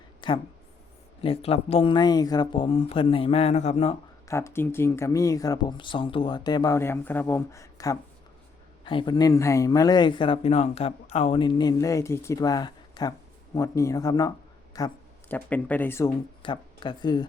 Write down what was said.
ครับ เลขลับวงในครับผมเพิ่นให้มาเนาะครับเนาะครับจริงๆก็มีครับผม2ตัวแต่บ่าวแหลมครับผมครับ ให้เพิ่นเน้นให้มาเลยครับพี่น้องครับเอาเน้นๆเลยที่คิดว่าครับงวดนี้เนาะครับเนาะครับจะเป็นไปได้สูงครับก็คือ